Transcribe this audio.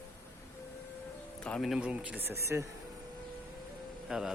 Tahminim Rum Kilisesi. Herhalde.